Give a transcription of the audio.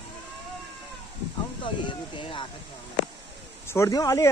आउनु त अघि हेर्नु त्यहीँ आएको थियो। छोडिदिउँ अलि।